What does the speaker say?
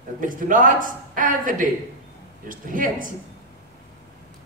That makes the night and the day. Here's the hint.